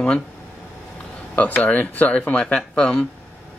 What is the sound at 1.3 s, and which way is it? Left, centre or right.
Speech, left.